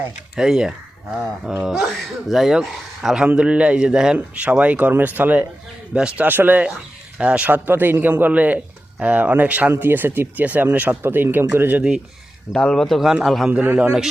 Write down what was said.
হ্যাঁ। ও, যাই হোক, আলহামদুলিল্লাহ। এই যে দেখেন সবাই কর্মস্থলে ব্যস্ত। আসলে সৎপথে ইনকাম করলে অনেক শান্তি আছে, তৃপ্তি আছে। আপনি সৎপথে ইনকাম করে যদি ডাল ভাতও খান, আলহামদুলিল্লাহ অনেক।